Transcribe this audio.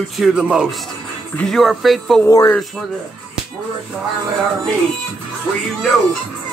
Two the most, because you are faithful warriors for the Marisha Harley Army, where you know.